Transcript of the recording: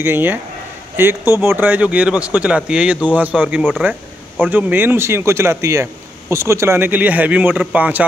गई हैं। एक तो मोटर है जो गियर बॉक्स को चलाती है, ये 2 हॉर्स पावर की मोटर है, और जो मेन मशीन को चलाती है उसको चलाने के लिए हैवी मोटर 5।